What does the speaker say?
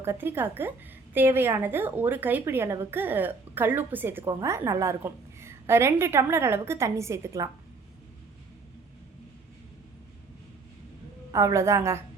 கத்திரிக்காய்க்கு தேவையானது ஒரு கைப்பிடி அளவுக்கு கல்லுப்பு சேர்த்துக்கோங்க, நல்லாயிருக்கும். 2 டம்ளர் அளவுக்கு தண்ணி சேர்த்துக்கலாம். அவ்வளோதாங்க.